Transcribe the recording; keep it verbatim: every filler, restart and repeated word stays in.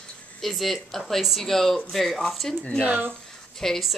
Is it a place you go very often? No. No. Okay, so.